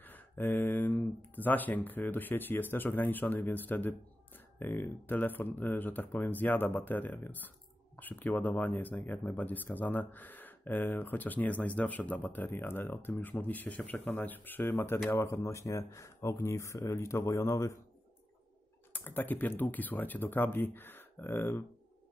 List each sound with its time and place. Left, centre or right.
0.0 s speech: left
15.1 s speech: left
18.9 s speech: left